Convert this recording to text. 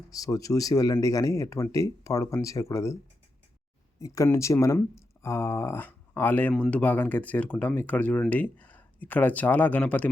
So చూసి వెళ్ళండి, కానీ ఎటువంటి పాడు పని చేయకూడదు. ఇక్కడ నుంచి మనం ఆలయం ముందు భాగానికి అయితే చేరుకుంటాం. ఇక్కడ చూడండి, ఇక్కడ చాలా గణపతి.